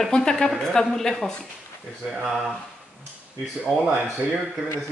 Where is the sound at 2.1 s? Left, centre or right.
Centre.